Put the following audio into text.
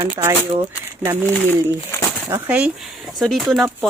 Tayo namimili. Okay? So, dito na po.